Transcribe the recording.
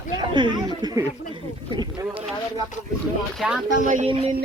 శాంతమ్మ ఇన్ని.